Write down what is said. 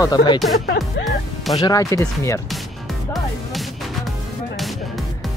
Там эти? Пожиратели смерти. Да, і воно.